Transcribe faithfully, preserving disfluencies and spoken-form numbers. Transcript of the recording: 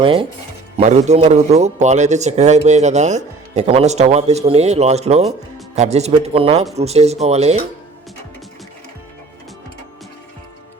మరుగుతూ మరుగుతూ పాలు అయితే చిక్కగా అయిపోయాయి కదా. ఇక మనం స్టవ్ ఆపేసుకుని లాస్ట్లో కట్ చేసి పెట్టుకున్న ఫ్రూట్స్ వేసుకోవాలి.